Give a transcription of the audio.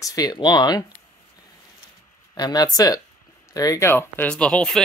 Feet long. And that's it. There you go. There's the whole thing.